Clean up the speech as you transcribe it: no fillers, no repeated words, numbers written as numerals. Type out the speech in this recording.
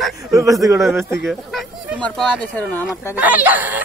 ওই পাশ থেকে, ওই পাশ থেকে। তোমার পাও আগে ছেড়ো না, আমার আগে।